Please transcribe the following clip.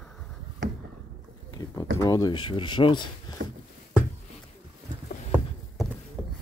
Kaip atrodo iš viršaus.